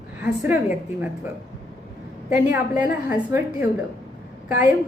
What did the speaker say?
हसरं व्यक्तिमत्व. त्यांनी आपल्याला हसवत ठेवलं कायम.